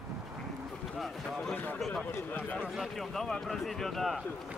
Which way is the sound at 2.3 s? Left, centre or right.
Left.